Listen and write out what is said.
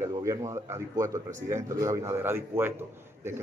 El gobierno ha dispuesto, el presidente Luis Abinader ha dispuesto de que